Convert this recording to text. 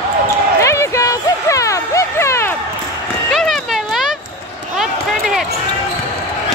There you go. Good job. Good job. Go ahead, my love. Up, turn the hips.